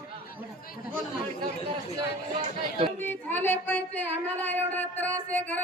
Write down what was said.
झाले पाहिजे. आम्हाला एवढा त्रास आहे घरात.